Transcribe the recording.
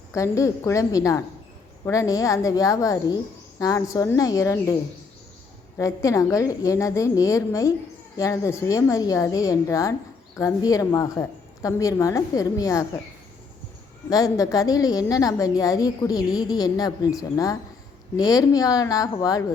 கண்டு குழம்பினான். உடனே அந்த வியாபாரி, நான் சொன்ன இரண்டு ரத்தினங்கள் எனது நேர்மை, எனது சுயமரியாதை என்றான் கம்பீரமாக. கம்பீரமான பெருமையாக. அதாவது இந்த கதையில் என்ன நம்ம அறியக்கூடிய நீதி என்ன அப்படின்னு சொன்னால், நேர்மையாளனாக வாழ்வது.